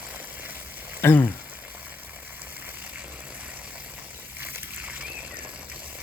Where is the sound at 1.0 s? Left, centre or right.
Left.